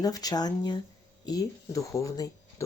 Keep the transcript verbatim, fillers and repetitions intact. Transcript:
Навчання і духовний.